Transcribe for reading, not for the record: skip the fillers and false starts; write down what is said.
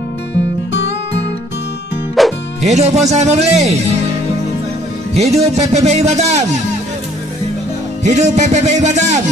Hidup Bonsai Family. Hidup PPBI Batam. Hidup PPBI Batam.